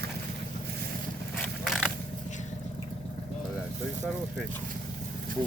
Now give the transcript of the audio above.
Блядь, той хороший. Був.